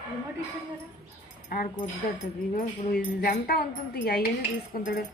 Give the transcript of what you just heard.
ఆడికి వద్దటది. ఇగో ఇప్పుడు ఇదంతా ఉంటుంది, అవన్నీ తీసుకుంటాడు.